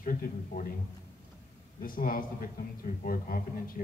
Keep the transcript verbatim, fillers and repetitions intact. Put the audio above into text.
Restricted reporting. This allows the victim to report confidentiality.